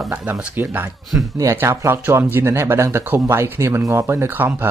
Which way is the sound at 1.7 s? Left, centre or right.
Right.